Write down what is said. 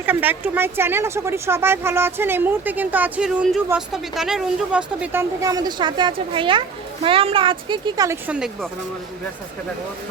Welcome back to my channel. আশা করি সবাই ভালো আছেন। এই মুহূর্তে কিন্তু আছি রঞ্জু বস্ত্র বিতানে। রঞ্জু বস্ত্র বিতান থেকে আমাদের সাথে আছে ভাইয়া। ভাইয়া, আমরা আজকে কি কালেকশন দেখব? আসসালামু আলাইকুম ভিউয়ার্স, আজকে দেখো।